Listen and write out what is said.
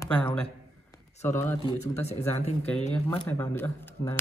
Vào này. Sau đó là thì chúng ta sẽ dán thêm cái mắt này vào nữa là.